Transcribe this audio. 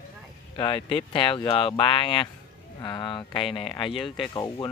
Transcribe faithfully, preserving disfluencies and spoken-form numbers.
Rồi tiếp theo G ba nha. À, cây này ở dưới cái củ của.